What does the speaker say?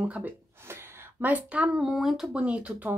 Cabelo. Mas tá muito bonito o tom.